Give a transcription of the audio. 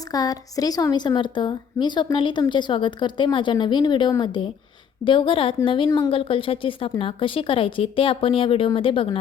नमस्कार, श्री स्वामी समर्थ. मी स्वप्नाली तुमचे स्वागत करते माझ्या नवीन व्हिडिओमध्ये. देवघरात नवीन मंगल कलशाची स्थापना कशी करायची ते आपण या व्हिडिओमध्ये बघणार.